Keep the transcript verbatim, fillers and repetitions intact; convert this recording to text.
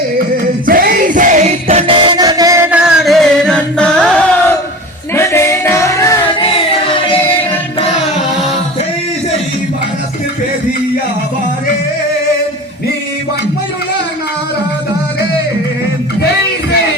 ஜெய் ஜெய் தன்னே நன்னே நானே நன்னா, நன்னே நானே நானே நன்னா. ஜெய் ஜெய் வானத்தில் பெரியவாரே, நீ வன்மையுள்ள நாரதரே. ஜெய் ஜெய்.